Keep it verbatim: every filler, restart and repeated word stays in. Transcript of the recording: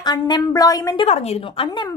Unemployment പറഞ്ഞിരുന്നു. Unemployment.